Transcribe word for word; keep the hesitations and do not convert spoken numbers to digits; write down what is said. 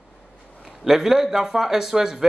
Les villages d'enfants S O S.